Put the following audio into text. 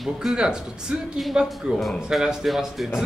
僕がちょっと通勤バッグを探してまして、通